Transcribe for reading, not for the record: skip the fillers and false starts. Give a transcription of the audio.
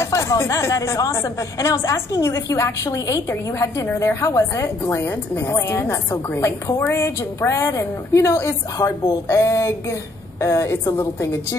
Five on that. That is awesome. And I was asking you if you actually ate there. You had dinner there. How was it? Bland, nasty, bland. Not so great. Like porridge and bread and... You know, it's hard-boiled egg. It's a little thing of juice.